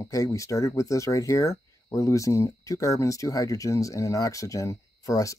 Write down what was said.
Okay, we started with this right here. We're losing 2 carbons, 2 hydrogens, and an oxygen for us.